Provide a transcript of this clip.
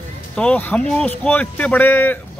तो हम उसको इतने बड़े।